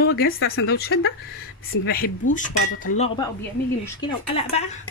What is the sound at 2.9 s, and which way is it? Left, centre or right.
Speech, centre.